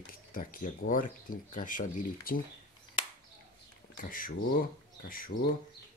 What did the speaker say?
Que tá aqui agora, que tem que encaixar direitinho. Encaixou, encaixou.